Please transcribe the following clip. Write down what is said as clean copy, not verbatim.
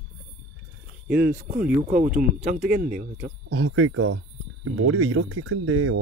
얘는 수컷 리오크하고 좀 짱 뜨겠는데요, 살짝? 어, 그러니까 머리가 이렇게 큰데.